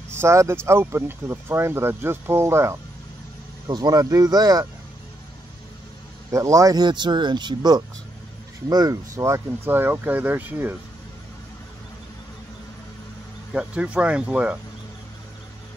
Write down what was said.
Side that's open to the frame that I just pulled out. Because when I do that, that light hits her and she books. She moves, so I can say, okay, there she is. Got two frames left.